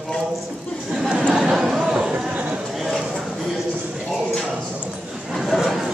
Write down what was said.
Poland. And he is Mr. Polish.